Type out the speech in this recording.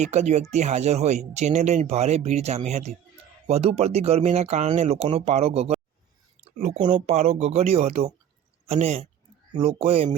એક જ વ્યક્તિ હાજર હોય, જેને લઈને ભારે ભીડ જામી હતી. વધુ પડતી ગરમીના કારણે લોકોનો પારો ગગડ્યો હતો અને લોકોએ.